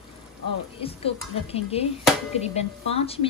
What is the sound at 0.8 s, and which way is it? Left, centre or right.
Speech, centre.